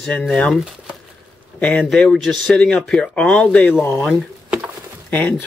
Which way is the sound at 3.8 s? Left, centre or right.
Left.